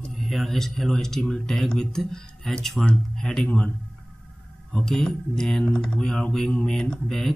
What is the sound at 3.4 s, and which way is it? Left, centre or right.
Speech, left.